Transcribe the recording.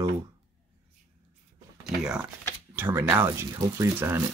The terminology. Hopefully it's on